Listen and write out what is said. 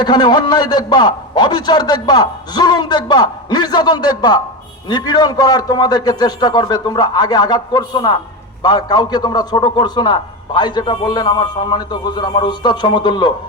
যেখানে অন্যায় দেখবা, অবিচার দেখবা, জুলুম দেখবা, নির্যাতন দেখবা, নিপীড়ন করার তোমাদেরকে চেষ্টা করবে। তোমরা আগে আঘাত করছো না বা কাউকে তোমরা ছোট করছো না। ভাই যেটা বললেন, আমার সম্মানিত হুজুর, আমার উস্তাদ সমতুল্য।